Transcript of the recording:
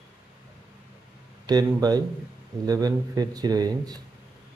10 by 11 feet 0 inch.